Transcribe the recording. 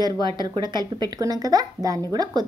Water కూడా కలిపి పెట్టుకున్నాం కదా, దాన్ని కూడా.